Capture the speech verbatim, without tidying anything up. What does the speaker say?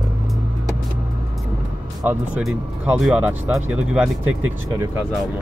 Adını söyleyeyim, kalıyor araçlar ya da güvenlik tek tek çıkarıyor kaza olması.